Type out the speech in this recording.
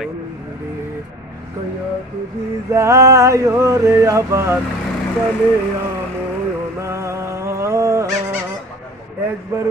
কইয়া তুমি যাই রে আবার কনে আময় না একবার।